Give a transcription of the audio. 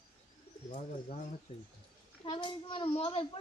বারবার জাম হচ্ছে। তারপরে তোমার মোবাইল।